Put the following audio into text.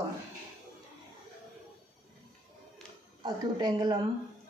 Acute angle हम।